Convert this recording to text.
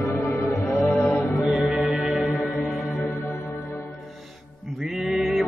Away. We